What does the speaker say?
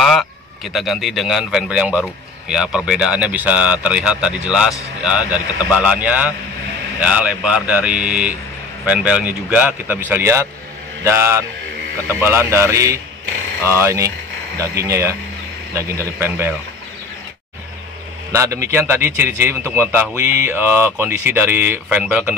Kita ganti dengan fan belt yang baru ya. Perbedaannya bisa terlihat tadi jelas ya, dari ketebalannya ya, lebar dari fan beltnya juga kita bisa lihat, dan ketebalan dari ini dagingnya ya, daging dari fan belt. Nah, demikian tadi ciri-ciri untuk mengetahui kondisi dari fan belt.